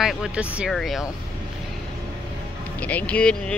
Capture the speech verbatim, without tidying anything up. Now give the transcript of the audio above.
Right with the cereal. Get a good